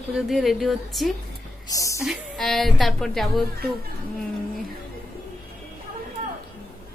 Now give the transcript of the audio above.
পুজো দিয়ে রেডি হচ্ছি, তারপর যাব একটু।